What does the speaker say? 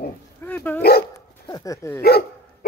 Hey, bud. Hey.